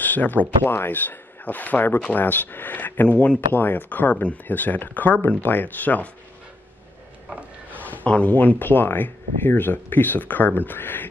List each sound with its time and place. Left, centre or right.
0.0 s speech: left
7.7 s speech: centre